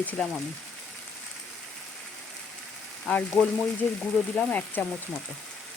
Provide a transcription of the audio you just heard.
দিয়েছিলাম আমি। আর গোলমরিচের গুঁড়ো দিলাম 1 চামচ মতো।